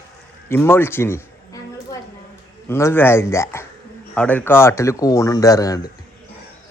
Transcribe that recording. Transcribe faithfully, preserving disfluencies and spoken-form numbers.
ഇമ്മ വിളിച്ചിനി, നിങ്ങൾ വേണ്ട, അവിടെ ഒരു കാട്ടിൽ കൂണുണ്ട് ഇറങ്ങാണ്ട്.